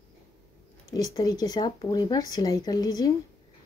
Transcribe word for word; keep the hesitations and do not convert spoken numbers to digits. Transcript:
इस तरीके से आप पूरे पर सिलाई कर लीजिए।